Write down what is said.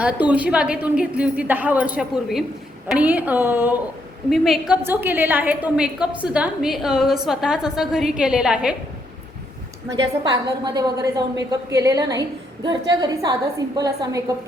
तुळशीबागेतून घेतली होती 10 वर्षापूर्वी. आणि मी मेकअप जो केलेला आहे तो मेकअपसुद्धा मी स्वतःच असा घरी केलेला आहे. म्हणजे असं पार्लरमध्ये वगैरे जाऊन मेकअप केलेला नाही, घरच्या घरी साधा सिंपल असा मेकअप.